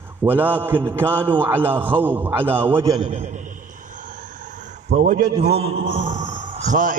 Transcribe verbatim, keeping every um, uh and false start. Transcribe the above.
ولكن كانوا على خوف، على وجل، فوجدهم خائفين.